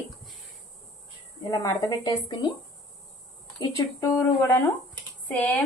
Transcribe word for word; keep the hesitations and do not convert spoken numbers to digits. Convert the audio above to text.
ఇలా మడత పెట్టేసుకుని ఈ చుట్టూరు కూడాను సేమ్.